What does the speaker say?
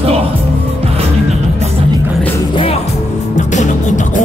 Akin ang landas, halika rito. Takbo ng utak ko.